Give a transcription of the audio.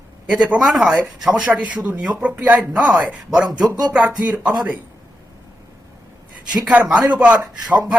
এতে প্রমাণ হয়, সমস্যাটি শুধু নিয়োগ প্রক্রিয়ায় নয়, বরং যোগ্য প্রার্থীর অভাবেই। শিক্ষার মানের উপর সম্ভাব্য।